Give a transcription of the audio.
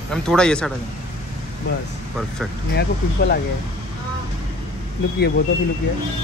Ma'am थोड़ा ये side आ जाओ। बस। परफेक्ट। नेहा को पिंपल आ गया है। लुक ये, both of you look here.